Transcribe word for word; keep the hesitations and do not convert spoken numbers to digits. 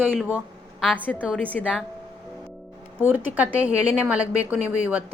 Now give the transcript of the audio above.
ಇಲ್ವೋ ಆಸೆ ತೋರಿಸಿದ. ಪೂರ್ತಿ ಕತೆ ಹೇಳಿನೇ ಮಲಗಬೇಕು ನೀವು ಇವತ್ತು.